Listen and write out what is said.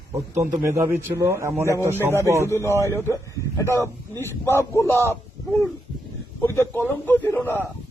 অত্যন্ত মেধাবী ছিল, এমন একটা সম্পদ। শুধু নয়, এটা নিষ্পাপ গোলাপ ফুল, ওইটা কলঙ্ক ছিল না।